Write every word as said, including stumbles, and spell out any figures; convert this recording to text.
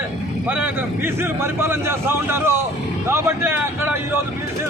మరి బీసీలు పరిపాలన చేస్తూ ఉంటారు. కాబట్టి అక్కడ ఈరోజు బీసీలు.